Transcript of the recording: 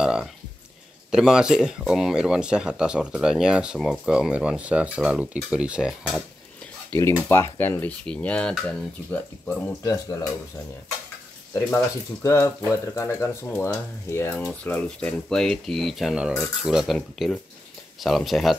Terima kasih Om Irwansyah atas orderannya. Semoga Om Irwansyah selalu diberi sehat, dilimpahkan rezekinya, dan juga dipermudah segala urusannya. Terima kasih juga buat rekan-rekan semua yang selalu standby di channel Juragan Bedil. Salam sehat.